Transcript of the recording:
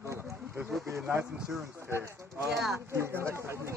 This would be a nice insurance case. Yeah.